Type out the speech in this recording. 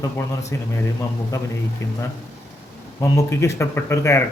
എന്ന് പറഞ്ഞ സിനിമയിൽ മമ്മൂക്ക അഭിനയിക്കുന്ന, മമ്മൂക്കയ്ക്ക് ഇഷ്ടപ്പെട്ട ഒരു.